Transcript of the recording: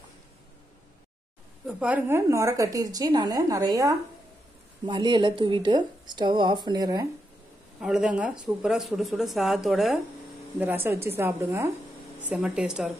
இப்போ பாருங்கள், நுர கட்டிருச்சு. நான் நிறையா மல்லியெல்லாம் தூவிட்டு ஸ்டவ் ஆஃப் பண்ணிடுறேன். அவ்வளோதாங்க. சூப்பராக சுட சுட சாதத்தோட இந்த ரசம் வச்சு சாப்பிடுங்க, செம்ம டேஸ்ட்டாக இருக்கும்.